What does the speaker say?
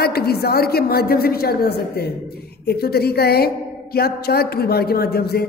Wizard के माध्यम से भी चार्ट बना सकते हैं। एक तो तरीका है कि आप chart tool bar के माध्यम से।